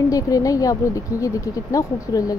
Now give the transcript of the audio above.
देख रहे हैं ना, ये आप लोग देखिए, ये देखिए कितना खूबसूरत लग।